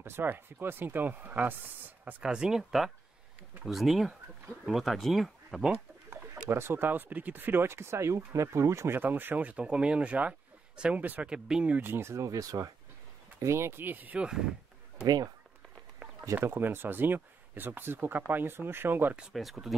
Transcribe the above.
Pessoal, ficou assim então as casinhas, tá? Os ninhos, lotadinho, tá bom? Agora soltar os periquitos filhote que saiu, né? Por último, já tá no chão, já estão comendo já. Saiu um pessoal que é bem miudinho, vocês vão ver só. Vem aqui, chuchu. Vem, ó. Já estão comendo sozinho. Eu só preciso colocar painço no chão agora, que os painços ficou tudo.